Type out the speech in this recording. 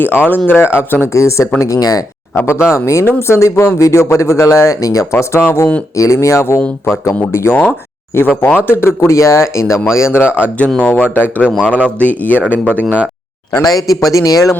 ஆளுங்கிற ஆப்ஷனுக்கு செட் பண்ணிக்கிங்க. அப்போ தான் மீண்டும் சந்திப்போம் வீடியோ பதிவுகளை நீங்கள் ஃபஸ்ட்டாகவும் எளிமையாகவும் பார்க்க முடியும். இப்போ பார்த்துட்டு இருக்கக்கூடிய இந்த Mahindra Arjun Noah tractor model of the year அப்படின்னு பார்த்தீங்கன்னா 2017.